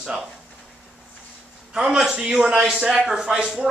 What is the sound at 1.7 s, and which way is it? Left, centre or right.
A man's voice, centre.